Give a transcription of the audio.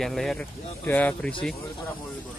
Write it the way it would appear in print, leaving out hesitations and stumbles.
Leher udah berisi.